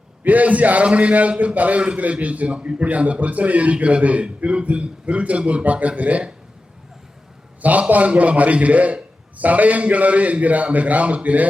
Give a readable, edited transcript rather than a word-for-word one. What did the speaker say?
பேசி அரை மணி நேரத்தில் தலைவரிடத்திலே பேசினோம். இப்படி அந்த பிரச்சனை இருக்கிறது. திருச்செந்தூர் பக்கத்திலே சாத்தான்குளம் அருகிலே சடையன்கிணறு என்கிற அந்த கிராமத்திலே.